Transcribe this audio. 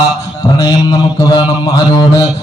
പ്രണയം നമുക്ക് വേണം. ആരോട്?